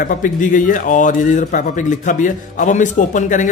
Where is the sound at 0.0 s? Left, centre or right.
Left.